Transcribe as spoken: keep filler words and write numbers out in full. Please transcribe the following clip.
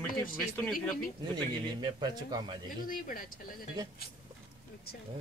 मिट्टी वेस्ट तो नहीं होती अपनी? नहीं नहीं नहीं, मैं परसों काम आ जाएगी। मेरे को तो ये बड़ा अच्छा लग रहा है। अच्छा।